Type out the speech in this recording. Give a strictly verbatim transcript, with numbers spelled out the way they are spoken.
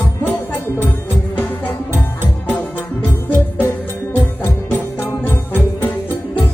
โทใส่ตุนใส่บอกไอ้เต่าหางหนึ่งตึ๊ดตึ๊ดพุทธต่อน้ำไฟ